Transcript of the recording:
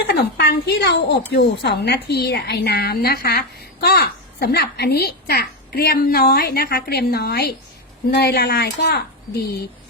ขนมปังที่เราอบอยู่ 2 นาทีไอ้น้ำนะคะ ก็สำหรับอันนี้จะเกรียมน้อยนะคะ เกรียมน้อย เนยละลายก็ดี